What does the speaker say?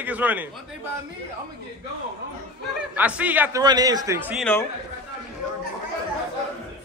Niggas running. One thing about me, I'm gonna get gone. I see you got the running instincts, you know.